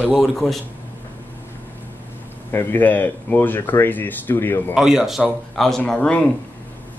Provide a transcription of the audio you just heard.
Wait, what was the question? Have you had, what was your craziest studio moment? Oh yeah, so I was in my room.